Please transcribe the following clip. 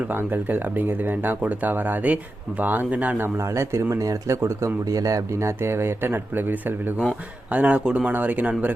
வாங்கல்கள் அப்படிங்கிறது வேண்டாம். கொடுத்தா வராது, வாங்கினா நம்மளால் திரும்ப நேரத்தில் கொடுக்க முடியலை அப்படின்னா தேவையற்ற நட்புல விரிசல் விழுகும். அதனால் கூடுமான வரைக்கும் நண்பர்கள்.